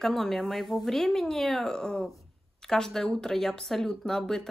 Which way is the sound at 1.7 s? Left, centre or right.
Centre.